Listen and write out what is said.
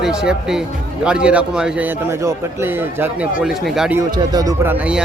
Safety કાળજી રાખવામાં આવી છે. અહીંયા તમે જો કેટલી જાતની પોલીસની ગાડીઓ છે. તદુપરાંત અહીંયા.